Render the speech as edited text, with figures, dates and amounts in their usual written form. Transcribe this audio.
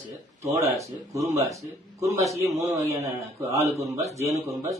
தோடாசு, குறும்பாசு. குறும்பாசுலயே 3 வகையான ஆளு குறும்பாஸ், ஜேனு குறும்பாஸ்,